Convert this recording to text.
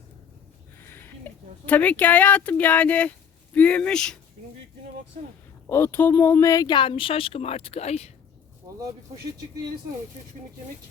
Tabii ki hayatım yani büyümüş. Şunun büyüklüğüne baksana. O tohum olmaya gelmiş aşkım artık. Ay. Vallahi bir poşet çıktı yeri sanırım. 2-3 günlük yemek çıktı.